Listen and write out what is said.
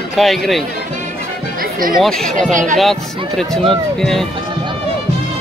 Cai grei, frumoși, aranjați, întreținuți bine.